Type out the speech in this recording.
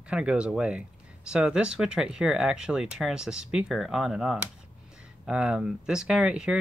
Kind of goes away. So this switch right here actually turns the speaker on and off. This guy right here